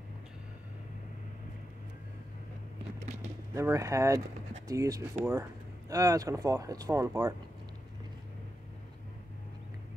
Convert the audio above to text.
Never had these before. It's gonna fall. It's falling apart.